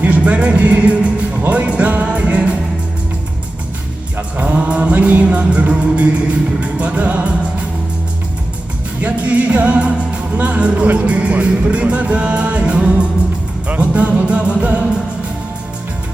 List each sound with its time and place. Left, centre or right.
0.0 s music: right
4.4 s music: right
9.0 s music: right